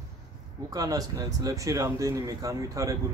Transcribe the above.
უკანასკნელ წლებში რამდენიმე განვითარებული.